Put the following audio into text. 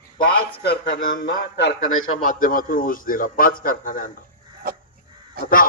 पाच कारखान्यांना कारखान्याच्या माध्यमातून ऊस दिला, पाच कारखान्यांना. आता.